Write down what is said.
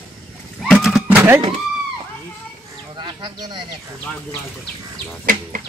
এই।